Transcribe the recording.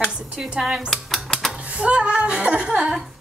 Press it 2 times.